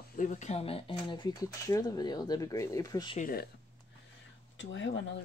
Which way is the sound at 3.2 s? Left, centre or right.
Left.